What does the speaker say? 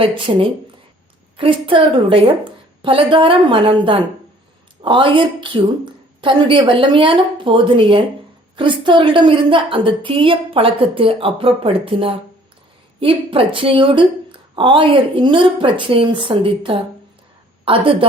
பிரச்சனை கிறிஸ்தவர்களுடைய பலதார மனம்தான். ஆயர் கியூ தன்னுடைய வல்லமையான போதனையால் கிறிஸ்தவர்களிடம் இருந்த அந்த தீய பழக்கத்தை அப்புறப்படுத்தினார். இப்பிரச்சனையோடு ஆயர் இன்னொரு பிரச்சனையும் சந்தித்தார். அதுதான்.